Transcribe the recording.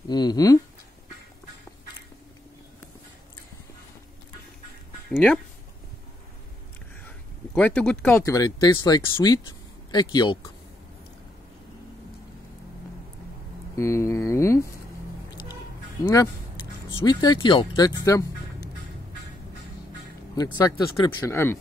Yep. Quite a good cultivar. It tastes like sweet egg yolk. Yeah. Sweet egg yolk. That's the exact description.